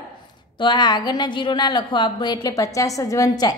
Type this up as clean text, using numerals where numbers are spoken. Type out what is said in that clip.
તો આ આગળના જીરો ના લખો, એટલે 50 જ વંચાય.